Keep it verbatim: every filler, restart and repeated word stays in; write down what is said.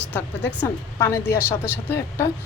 থাকবে। দেখছেন, পানি দেওয়ার সাথে সাথে একটা।